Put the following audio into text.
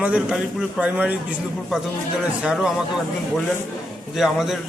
আমাদের কালীপুরের প্রাইমারি বিষ্ণুপুর প্রাথমিক বিদ্যালয়ের স্যারও আমাকে একদিন বললেন যে আমাদের।